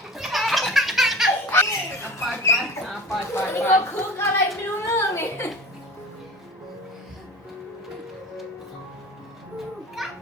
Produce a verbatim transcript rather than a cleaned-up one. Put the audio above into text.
อ่ะไปไปอ่ะไปไป อันนี้ก็คึกอะไรไม่รู้เรื่องนี่